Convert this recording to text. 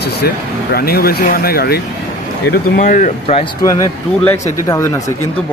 হৈছে, ৰানিঙো বেছি হোৱা নাই গাড়ী। এইটো তোমাৰ প্ৰাইচটো এনে 2,80,000 আছে, কিন্তু।